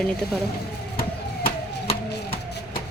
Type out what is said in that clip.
নিতে পারো।